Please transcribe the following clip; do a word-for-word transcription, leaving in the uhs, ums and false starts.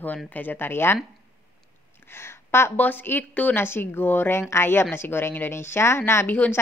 Vegetarian. Pak Bos itu nasi goreng ayam, nasi goreng Indonesia. Nah, bihun.